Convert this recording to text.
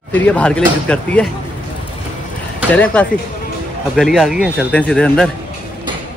फिर ये बाहर के लिए जिद करती है। चले काशी, अब गली आ गई है, चलते हैं सीधे अंदर।